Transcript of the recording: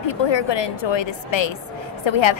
People who are going to enjoy the space. So we have